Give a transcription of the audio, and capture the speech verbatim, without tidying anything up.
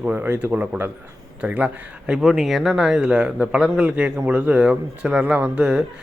வைத்துக்கொள்ளக்கூடாது, சரிங்களா? இப்போது நீங்கள் என்னென்னா இதில் இந்த பலன்கள் கேட்கும் பொழுது சிலர்லாம் வந்து.